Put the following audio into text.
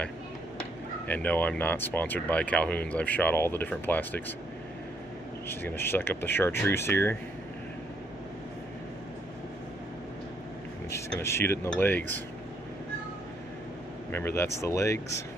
And no, I'm not sponsored by Calhoun's. I've shot all the different plastics. She's gonna suck up the chartreuse here. And she's gonna shoot it in the legs. Remember, that's the legs.